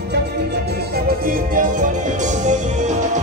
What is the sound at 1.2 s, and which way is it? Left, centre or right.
Music, right.